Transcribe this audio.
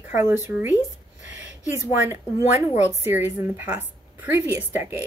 Carlos Ruiz. He's won one World Series in the previous decade.